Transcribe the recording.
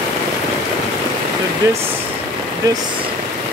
So this.